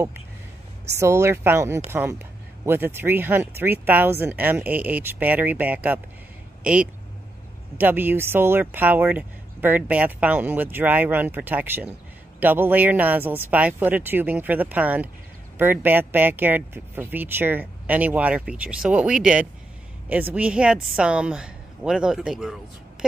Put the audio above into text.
Solar fountain pump with a 3,000 mAh battery backup, 8W solar powered bird bath fountain with dry run protection, double layer nozzles, 5 foot of tubing for the pond, bird bath backyard for feature, any water feature. So what we did is we had some, what are those? Pickle barrels.